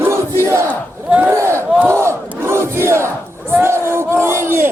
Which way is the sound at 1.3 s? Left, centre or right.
Right.